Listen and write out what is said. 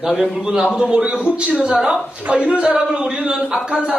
남의 물건을 아무도 모르게 훔치는 사람, 이런 사람을 우리는 악한 사람.